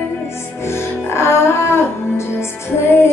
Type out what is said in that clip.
I'm just playing.